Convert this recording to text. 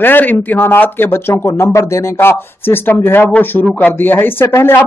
बगैर इम्तिहानात के बच्चों को नंबर देने का सिस्टम जो है वो शुरू कर दिया है। इससे पहले आप।